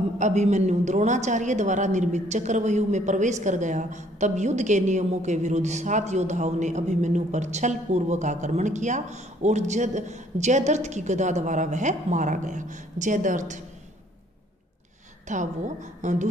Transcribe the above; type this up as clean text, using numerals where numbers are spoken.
अभिमन्यु द्रोणाचार्य द्वारा निर्मित चक्रव्यूह में प्रवेश कर गया, तब युद्ध के नियमों के विरुद्ध 7 योद्धाओं ने अभिमन्यु पर छल पूर्वक आक्रमण किया और जयद्रथ की गदा द्वारा वह मारा गया। जयद्रथ था वो।